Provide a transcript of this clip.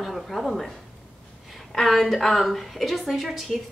Have a problem with. And it just leaves your teeth